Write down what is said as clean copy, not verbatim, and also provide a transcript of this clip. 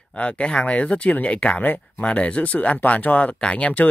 Cái hàng này rất chi là nhạy cảm đấy, mà để giữ sự an toàn cho cả anh em chơi.